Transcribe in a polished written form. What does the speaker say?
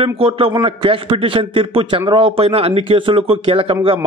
కోర్టులో ఉన్న quash petition తీర్పు చంద్రబాబు పైన అన్ని కేసులకు కీలకంగా.